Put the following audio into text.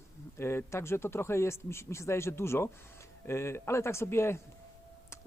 Także to trochę jest, mi się zdaje, że dużo, ale tak sobie.